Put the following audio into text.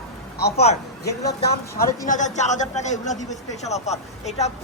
Offer, যেগুলোর দাম 3500, 4000 টাকা, এগুলো দিব স্পেশাল অফার। এটা।